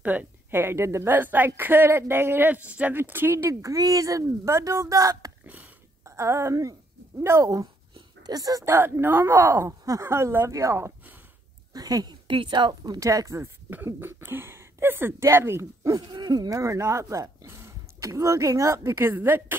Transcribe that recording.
But hey, I did the best I could at negative 17 degrees and bundled up. No, this is not normal. I love y'all. Peace out from Texas. This is Debbie. Maranatha. Keep looking up because that